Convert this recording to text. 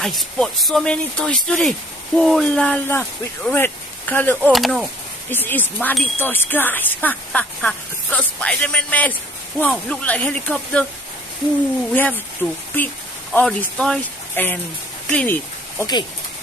I spot so many toys today. Oh la la, with red color. Oh no, this is Muddy Toys, guys. Got Spider-Man mask. Wow, look like helicopter. Ooh, we have to pick all these toys and clean it. Okay.